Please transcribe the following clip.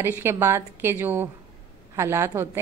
बारिश के बाद के जो हालात होते।